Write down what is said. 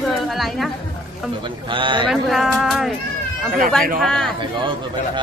ออะไรนะ อำเภอบ้านค่าย บ้านค่าย อำเภอบ้านค่าย ไผ่ล้อมอำเภอบ้านค่าย